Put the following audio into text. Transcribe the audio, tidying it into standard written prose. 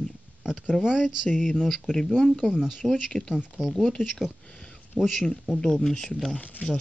Открывается, и ножку ребенка в носочке, там в колготочках. Очень удобно сюда.